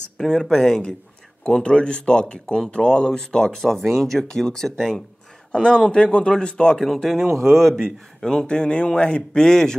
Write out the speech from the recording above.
Primeiro perrengue, controle de estoque. Controla o estoque, só vende aquilo que você tem. Ah, não, não tenho controle de estoque, não tenho nenhum hub, eu não tenho nenhum ERP.